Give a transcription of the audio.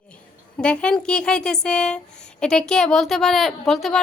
দেখেন কি খাইতেছে, এটা কে বলতে পারে? বলতে পারবে?